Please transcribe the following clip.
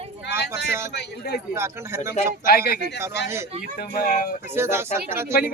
महाप्रसाद, अखंड हरिनाम सप्ताह चालू आहे. तसेच आज संक्रांती.